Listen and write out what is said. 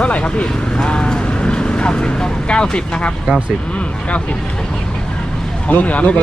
ท่าไหร่ครับพี่90 90นะครับ 90 90ของเหนือ ลูก